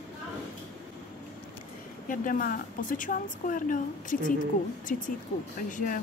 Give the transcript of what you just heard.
Jarda má po sečuánsku, Jardo? Třicítku, takže.